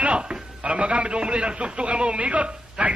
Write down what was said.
Ano? Para magamit mo muli ng suksukan mo umiikot.